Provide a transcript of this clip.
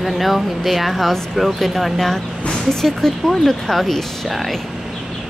Even know if they are housebroken or not. It's a good boy. Look how he's shy.